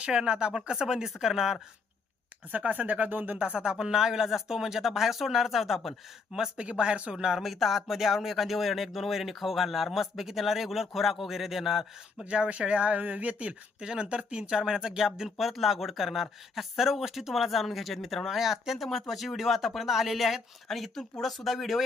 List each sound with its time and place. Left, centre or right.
0.0 s speech: right
2.5 s speech: right
3.3 s speech: right; by 5.9 s centre
6.6 s speech: right
7.3 s speech: centre
12.2 s speech: right
13.5 s speech: centre
14.6 s speech: centre
15.4 s speech: centre
18.8 s speech: centre